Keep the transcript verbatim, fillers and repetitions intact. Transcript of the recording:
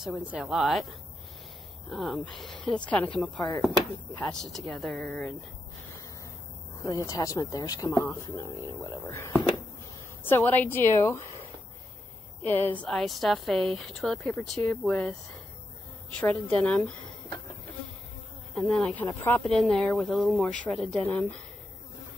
I wouldn't say a lot. Um, and it's kind of come apart, patched it together, and the attachment there's come off, and you know, whatever. So what I do is I stuff a toilet paper tube with shredded denim, and then I kind of prop it in there with a little more shredded denim.